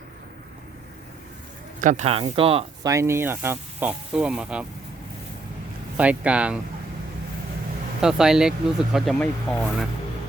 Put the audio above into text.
กระถางก็ไซส์นี้แหละครับปอกส้วมอะครับ ไซส์กลาง ถ้าไซส์เล็กรู้สึกเขาจะไม่พอนะ